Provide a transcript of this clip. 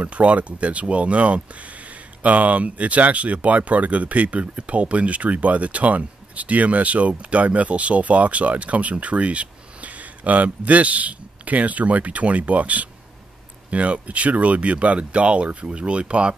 Product that's well known. It's actually a byproduct of the paper pulp industry by the ton. It's DMSO, dimethyl sulfoxide. It comes from trees. This canister might be 20 bucks. You know, it should really be about $1 if it was really popular.